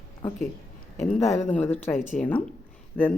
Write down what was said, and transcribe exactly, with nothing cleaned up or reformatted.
Okay, എന്തായാലും നിങ്ങളിത് try ചെയ്യണം. ഇത്.